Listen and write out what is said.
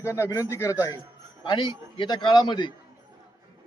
विनंती करत आहे आणि येत्या काळामध्ये.